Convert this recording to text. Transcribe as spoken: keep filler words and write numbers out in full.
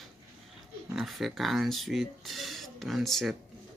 N ap fè karanntuit, trannsèt.